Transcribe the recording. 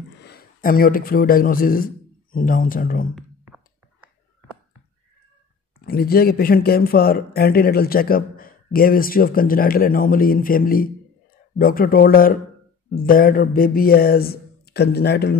Amniotic fluid diagnosis is Down syndrome. नीचे है कि patient came for antenatal checkup, gave history of congenital anomaly in family. Doctor told her that her baby has congenital.